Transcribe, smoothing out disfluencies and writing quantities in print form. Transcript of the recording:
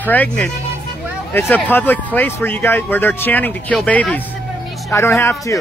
Pregnant. It's a public place where they're chanting to kill babies. I don't have to.